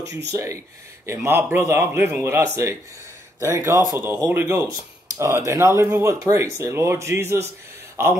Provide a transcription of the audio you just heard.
You say. And my brother, I'm living what I say. Thank God for the Holy Ghost. They're not living what pray. Say, Lord Jesus, I